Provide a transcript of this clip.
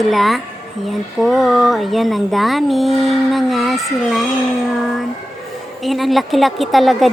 Ayan po, ayan ang daming mga sea lion. Ayan, ang laki-laki talaga.